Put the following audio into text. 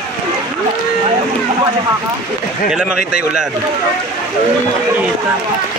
Kailan makita yung ulan? Kita.